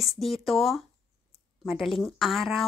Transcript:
Dito, madaling araw.